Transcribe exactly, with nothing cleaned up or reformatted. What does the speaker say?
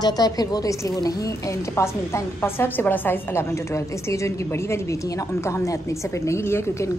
जाता है फिर वो, तो इसलिए वो नहीं इनके पास मिलता है। इनके पास सबसे बड़ा size eleven to twelve, इसलिए जो इनकी बड़ी वाली बेटी है ना, उनका हमने एथनिक से फिर नहीं लिया क्योंकि।